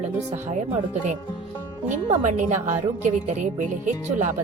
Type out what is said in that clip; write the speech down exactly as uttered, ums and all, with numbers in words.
ಸಹಾಯ ಮಾಡುತ್ತದೆ. ನಿಮ್ಮ ಮಣ್ಣಿನ ಆರೋಗ್ಯವಿದ್ದರೆ ಬೆಳೆ ಹೆಚ್ಚು ಲಾಭ.